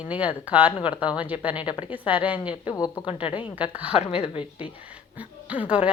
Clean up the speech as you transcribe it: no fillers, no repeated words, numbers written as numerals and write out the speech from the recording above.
నిన్ను కాదు కార్ని కొడతావు అని చెప్పి అనేటప్పటికి సరే అని చెప్పి ఒప్పుకుంటాడు. ఇంకా కారు మీద పెట్టి కూరగాయలు.